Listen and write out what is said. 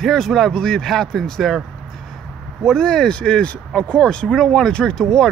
Here's what I believe happens there. What it is, is, of course, we don't want to drink the water.